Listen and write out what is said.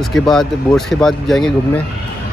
उसके बाद बोट्स के बाद जाएंगे घूमने।